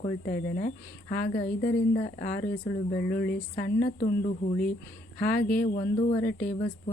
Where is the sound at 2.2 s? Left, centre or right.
Centre.